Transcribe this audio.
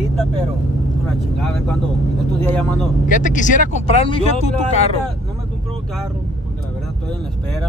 Pero con la chingada, a ver cuando en estos días llamando. ¿Qué te quisiera comprar, mija, tú tu carro? No me compro el carro, porque la verdad estoy en la espera.